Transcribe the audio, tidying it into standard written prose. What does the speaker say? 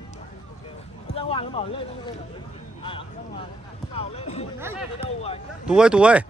Tú ơi, Tú ơi.